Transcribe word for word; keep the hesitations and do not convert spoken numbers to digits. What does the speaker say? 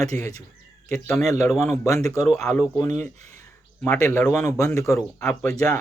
નથી હજુ કે તમે લડવાનું બંધ કરો, આ લોકોની માટે લડવાનું બંધ કરો. આ પ્રજા.